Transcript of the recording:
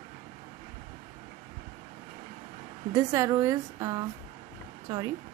This arrow is sorry.